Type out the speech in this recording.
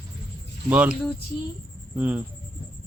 বল। লুচি। হুম।